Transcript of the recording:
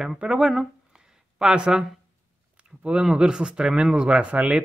Pero bueno, pasa. Podemos ver sus tremendos brazaletes.